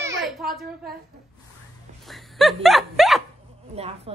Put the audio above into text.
Wait, pause it real fast. Nah,